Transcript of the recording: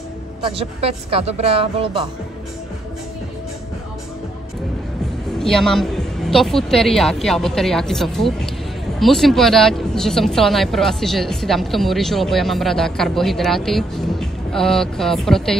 Takže pecka, dobrá voľba. Ja mám tofu teriyaki, alebo teriyaki tofu. Musím povedať, že som chcela najprv asi, že si dám k tomu ryžu, lebo ja mám rada karbohydráty k proteínu.